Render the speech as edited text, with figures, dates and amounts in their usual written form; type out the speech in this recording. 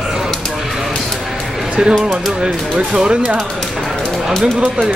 재료 오늘 완전 왜 이렇게 어렸냐? 완전 굳었다 지금.